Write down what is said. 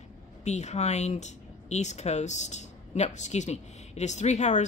behind East Coast. No, excuse me. It is 3 hours.